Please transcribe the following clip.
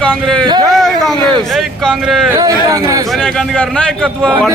కాంగ్రెస్! జై కాంగ్రెస్! జై కాంగ్రెస్! సోనియా గాంధీ గారి నాయకత్వం.